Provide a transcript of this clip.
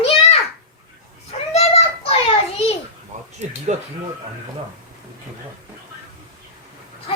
아니야! 상대방 거야지. 맞지? 네가 주문 아니구나. 이렇게구나.